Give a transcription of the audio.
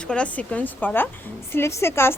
করা, সিকোয়েন্স করা, স্লিভসে কাজ।